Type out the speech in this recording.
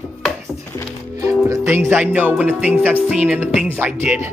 For the things I know and the things I've seen and the things I did.